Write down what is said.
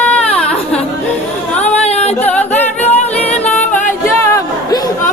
Amai to gari oli no faijjum.